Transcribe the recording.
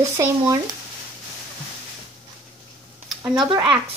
The same one. Another axe.